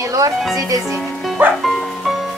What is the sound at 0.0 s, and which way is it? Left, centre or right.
Speech, right.